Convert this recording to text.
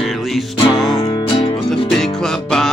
Really small, but the big club.